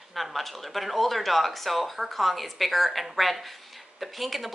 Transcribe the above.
Not much older, but an older dog. So her Kong is bigger and red. The pink and the